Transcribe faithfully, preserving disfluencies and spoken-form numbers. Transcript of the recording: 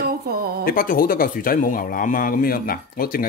多個。你畢咗好多嚿薯仔冇牛腩啊咁樣。嗱，我淨係。